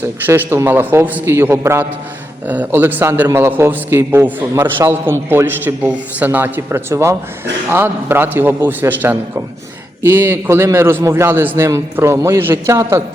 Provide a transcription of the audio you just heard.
Кшиштоф Малаховський, його брат Олександр Малаховський був маршалком Польщі, був в Сенаті, працював, а брат його був священником. І коли ми розмовляли з ним про моє життя, так.